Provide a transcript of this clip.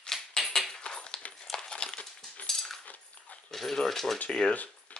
So here's our tortillas.